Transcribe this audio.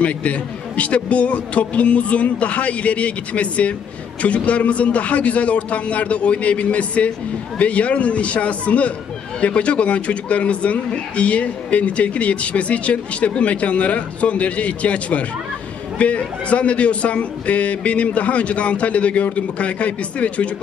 İşte bu toplumumuzun daha ileriye gitmesi, çocuklarımızın daha güzel ortamlarda oynayabilmesi ve yarının inşasını yapacak olan çocuklarımızın iyi ve nitelikli yetişmesi için işte bu mekanlara son derece ihtiyaç var. Ve zannediyorsam benim daha önce de Antalya'da gördüğüm bu kaykay pisti ve çocuklar.